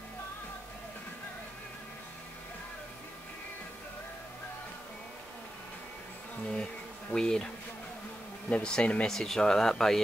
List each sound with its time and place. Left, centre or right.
7.1 s speech: centre
9.1 s speech: centre